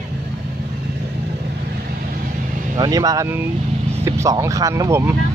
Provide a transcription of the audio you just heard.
ตอนนี้มากัน 12 คันครับผม